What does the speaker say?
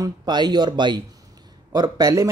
पाई और बाई। और पहले।